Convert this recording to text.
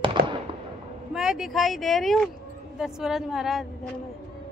मैं दिखाई दे रही हूँ, इधर सूरज महाराज, इधर मैं।